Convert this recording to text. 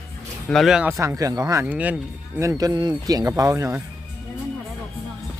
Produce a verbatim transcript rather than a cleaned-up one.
เราเรื่องเอาสั่งเครื่องเขาหานเงินเงินจนเกลี้ยงกระเป๋าพี่น้อง เดี๋ยวมันหาได้บอกพี่น้อง.